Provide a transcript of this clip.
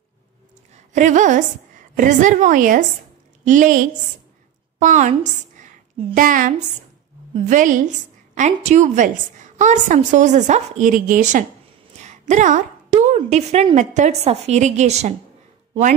Rivers, reservoirs, lakes, ponds, dams, wells and tube wells are some sources of irrigation. There are two different methods of irrigation. One